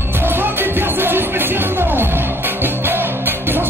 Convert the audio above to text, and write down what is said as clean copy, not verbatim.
Поздравки пясъци специално!